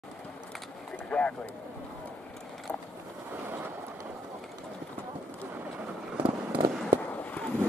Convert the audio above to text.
Exactly.